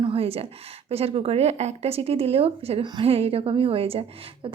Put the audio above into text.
হয়ে যায়। প্রেশার কুকারে একটা সিটি দিলেও প্রেশার কুকারে এইরকমই হয়ে যায়। তো।